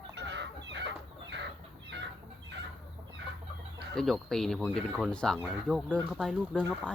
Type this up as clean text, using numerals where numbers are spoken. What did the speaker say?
จะหยกตีเนี่ยผมจะเป็นคนสั่งแล้วโยกเดินเข้าไปลูกเดินเข้าไป